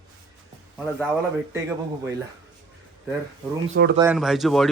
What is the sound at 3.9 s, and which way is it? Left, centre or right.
Speech, centre.